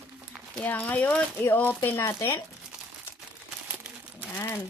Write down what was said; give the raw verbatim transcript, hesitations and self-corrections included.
Kaya ngayon, i-open natin. Ayan.